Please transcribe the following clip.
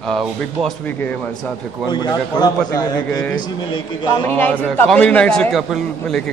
वो big boss भी गए हमारे साथ, फिर कौन बनेगा करोड़पति में भी गए, में लेके गए। Comedy Nights with Kapil में लेके।